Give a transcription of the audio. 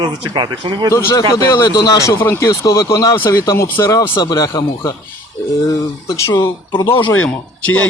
Зачекати. Якщо не будете Тут вже ходили зачекати, вас до нашого франківського виконавця, він там обсирався, бляха-муха. Так що продовжуємо. Чи я